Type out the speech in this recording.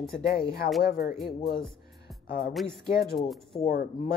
Today. However, it was rescheduled for